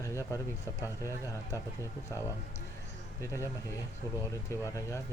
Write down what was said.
jaya paṭhaviṃ sabbaṃ, jaya jaya arahantā paccekabuddhasāvaṃ, jaya jaya mahesuro haro harindevā, jaya